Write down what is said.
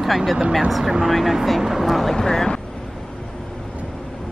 Kind of the mastermind, I think, of Motley Crue.